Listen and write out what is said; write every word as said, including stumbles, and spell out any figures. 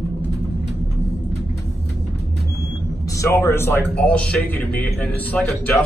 Silver is like all shaky to me, and it's like a death.